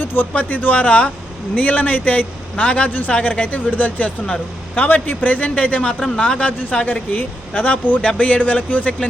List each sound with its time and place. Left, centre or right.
0.0 s a sound: left
0.3 s speech: left
2.6 s speech: left
6.6 s speech: left